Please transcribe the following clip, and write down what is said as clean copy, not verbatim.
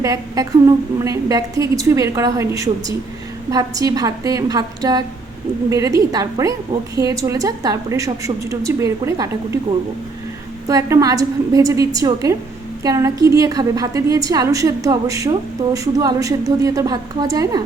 Bag এখনও মানে bag থেকে কিছুই বের করা হয়নি সবজি। ভাবছি ভাতটা বেড়ে দিই, তারপরে ও খেয়ে চলে যাক, তারপরে সব সবজি টবজি বের করে কাটাকুটি করব। তো একটা মাছ ভেজে দিচ্ছি ওকে, কেননা কী দিয়ে খাবে, ভাতে দিয়েছি আলু সেদ্ধ অবশ্য, তো শুধু আলু সেদ্ধ দিয়ে তো ভাত খাওয়া যায় না।